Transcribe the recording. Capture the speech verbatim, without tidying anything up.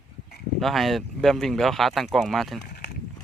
แล้วให้แบมวิ่งไปเอาขาตั้งกล้องมาถึง